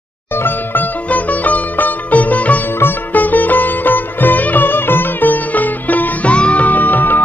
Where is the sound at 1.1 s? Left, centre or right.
Left.